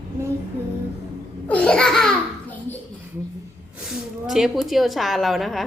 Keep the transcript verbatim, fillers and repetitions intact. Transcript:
นี่คือ เชฟผู้เชี่ยวชาญเรานะคะ